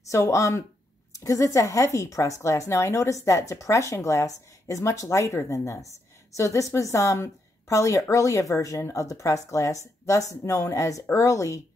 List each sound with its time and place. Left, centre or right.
0.1 s a woman's voice: left